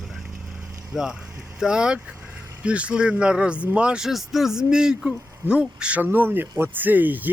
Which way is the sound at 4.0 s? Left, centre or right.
Centre.